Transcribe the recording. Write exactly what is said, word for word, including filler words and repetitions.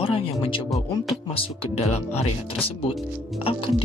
Orang yang mencoba untuk masuk ke dalam area tersebut akan.